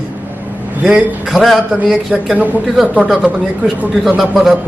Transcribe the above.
जे खऱ्या अर्थाने 191 कोटीचाच तोटा होता, पण 21 कोटीचा नफा दाखवून.